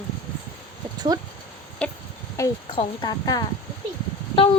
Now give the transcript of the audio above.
แต่ชุด เอสไอของกาก้า ต้อง